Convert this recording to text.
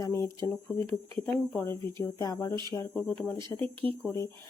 আমি এর জন্য খুবই দুঃখিত। আমি পরের ভিডিওতে আবারও শেয়ার করব তোমাদের সাথে কি করে।